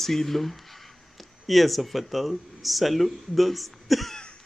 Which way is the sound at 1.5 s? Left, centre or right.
Centre.